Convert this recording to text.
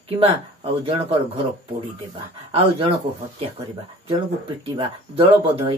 କିମ୍ବା ଆଉ ଜଣଙ୍କର ଘର ପୋଡ଼ିଦେବା, ଆଉ ଜଣକୁ ହତ୍ୟା କରିବା, ଜଣକୁ ପିଟିବା, ଦଳବଦ୍ଧ।